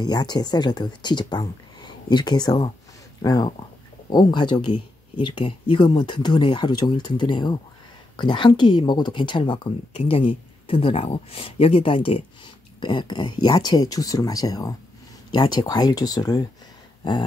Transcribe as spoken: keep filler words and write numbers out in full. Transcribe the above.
야채 샐러드, 치즈빵 이렇게 해서 어, 온 가족이 이렇게 이거면 든든해요. 하루 종일 든든해요. 그냥 한 끼 먹어도 괜찮을 만큼 굉장히 든든하고, 여기다 이제 야채 주스를 마셔요. 야채 과일 주스를.